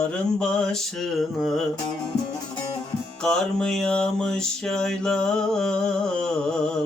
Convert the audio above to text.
Başına kar mı yağmış yayla?